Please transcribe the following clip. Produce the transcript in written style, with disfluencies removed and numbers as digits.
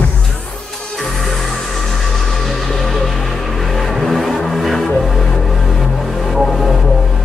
(no speech)